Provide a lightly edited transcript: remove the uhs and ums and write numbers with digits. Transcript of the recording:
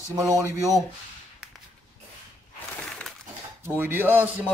Shimano Alivio. Đùi đĩa Shimano.